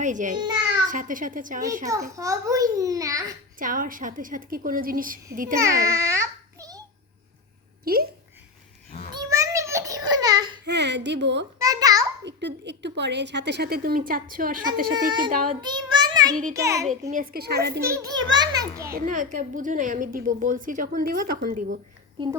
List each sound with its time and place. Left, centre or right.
0.0 s a woman's voice: right
1.9 s a child's voice: centre
3.6 s a woman's voice: right
5.5 s babbling: centre
7.9 s a woman's voice: right
9.1 s a sound: centre
10.7 s a woman's voice: right
11.6 s a sound: centre
12.2 s a woman's voice: right
15.6 s a child's voice: centre
17.1 s a woman's voice: right
17.8 s a child's voice: centre
18.9 s a woman's voice: right